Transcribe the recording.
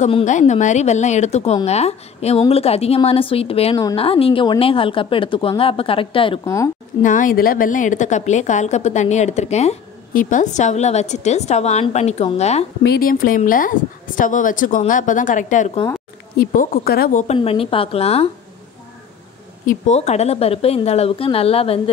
முங்க இந்த மாதிரி வெல்லம் எடுத்துக்கோங்க. உங்களுக்கு அதிகமான ஸ்வீட் வேணும்னா நீங்கள் 1.25 கப் எடுத்துக்கோங்க, அப்போ கரெக்டாக இருக்கும். நான் இதில் வெல்லம் எடுத்த கப்லேயே 1/4 கப்பு தண்ணி எடுத்திருக்கேன். இப்போ ஸ்டவ்வில் வச்சுட்டு ஸ்டவ் ஆன் பண்ணிக்கோங்க. மீடியம் ஃப்ளேமில் ஸ்டவ்வை வச்சுக்கோங்க, அப்போ தான் கரெக்டாக இருக்கும். இப்போது குக்கரை ஓப்பன் பண்ணி பார்க்கலாம். இப்போது கடலைப்பருப்பு இந்த அளவுக்கு நல்லா வெந்து.